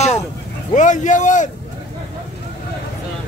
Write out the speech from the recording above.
وين يا وين؟